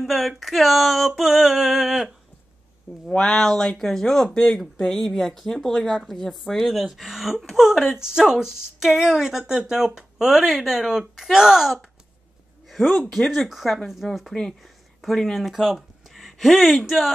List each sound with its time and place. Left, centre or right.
0.0 s a woman's voice: centre
3.1 s a woman's voice: centre
13.1 s a woman's voice: centre
14.3 s speech: centre
15.0 s speech: centre